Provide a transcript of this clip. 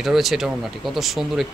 এটা রয়েছে এটার ওড়নাটি কত সুন্দর।